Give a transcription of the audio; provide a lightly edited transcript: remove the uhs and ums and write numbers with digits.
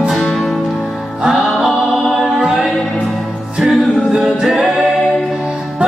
I'm alright through the day.